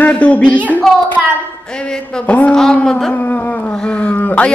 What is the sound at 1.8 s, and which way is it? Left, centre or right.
A woman's voice, centre.